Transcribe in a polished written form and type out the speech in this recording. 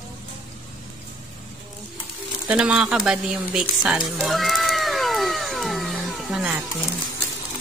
Ito na mga kabady yung baked salmon. Tikman natin.